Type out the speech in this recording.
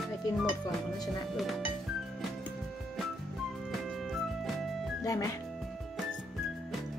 ใครกินหมดก่อนคนนั้นชนะลูก ได้ไหม